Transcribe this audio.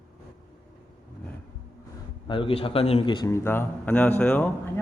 네. 아, 여기 작가님이 계십니다. 안녕하세요.